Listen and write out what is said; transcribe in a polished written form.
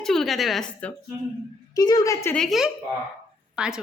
চুলকাতে ব্যস্ত। কি চুলকাচ্ছে দেখি? পা।